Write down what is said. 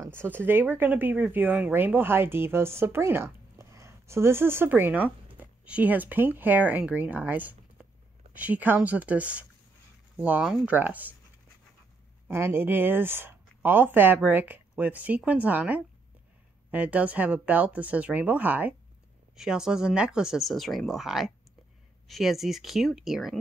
So today we're going to be reviewing Rainbow High Divas Sabrina. So this is Sabrina. She has pink hair and green eyes. She comes with this long dress, and it is all fabric with sequins on it, and it does have a belt that says Rainbow High. She also has a necklace that says Rainbow High. She has these cute earrings.